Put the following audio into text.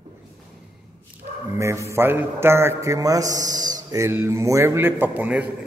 Me falta, ¿qué más? El mueble para poner.